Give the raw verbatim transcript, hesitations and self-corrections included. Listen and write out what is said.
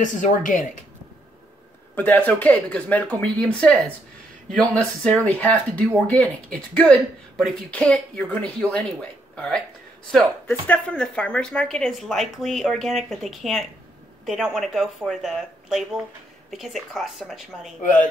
This is organic. But that's okay because Medical Medium says you don't necessarily have to do organic. It's good, but if you can't, you're gonna heal anyway. All right? So the stuff from the farmer's market is likely organic, but they can't, they don't want to go for the label because it costs so much money. Uh,